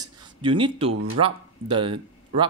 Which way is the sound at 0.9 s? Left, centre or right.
Right.